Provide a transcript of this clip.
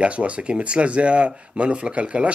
יעשו עסקים אצלה, זה המנוף לכלכלה.